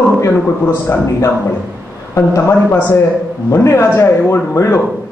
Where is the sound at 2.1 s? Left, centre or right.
Left.